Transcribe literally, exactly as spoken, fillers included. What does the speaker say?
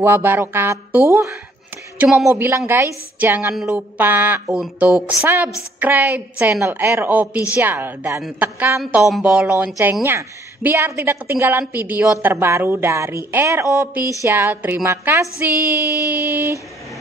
Wabarakatuh. Cuma mau bilang guys, jangan lupa untuk subscribe channel R Official dan tekan tombol loncengnya biar tidak ketinggalan video terbaru dari R Official. Terima kasih.